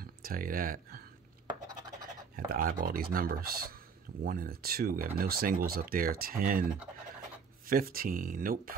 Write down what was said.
I'll tell you that. Have to eyeball these numbers. 1 and a 2. We have no singles up there. 10, 15. Nope.